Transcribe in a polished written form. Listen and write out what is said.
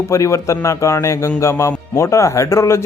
પરિવર્તનના કારણે ગંગામાં મોટા હાઇડ્રોલોજી.